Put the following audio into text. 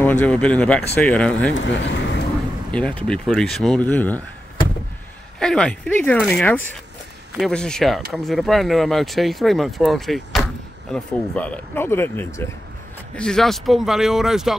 No one's ever been in the back seat, I don't think, but you'd have to be pretty small to do that. Anyway, if you need to know anything else, give us a shout. Comes with a brand new MOT, 3-month warranty, and a full valet. Not that it needs it. This is us, BourneValleyAutos.